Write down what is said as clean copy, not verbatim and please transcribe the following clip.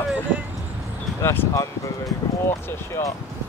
That's unbelievable. What a shot.